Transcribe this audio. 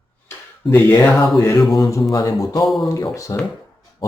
근데 얘하고 얘를 보는 순간에 뭐 떠오르는 게 없어요?